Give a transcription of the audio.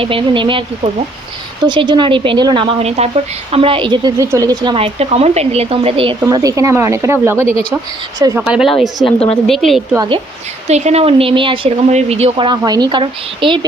এই প্যান্ডেলে নেমে আর কী করবো, তো সেই জন্য আর এই প্যান্ডেলও নামা হয়নি। তারপর আমরা এই যেতে যেতে চলে গেছিলাম আরেকটা কমন প্যান্ডেলে। তোমরা তো এখানে আমার অনেকটা ব্লগও দেখেছো, সো সকালবেলাও এসেছিলাম, তোমরা তো দেখলে একটু আগে। তো এখানেও নেমে আর সেরকমভাবে ভিডিও করা হয়নি, কারণ এই।